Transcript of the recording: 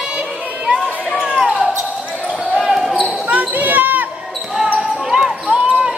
Come on, Dia! Yeah, boy!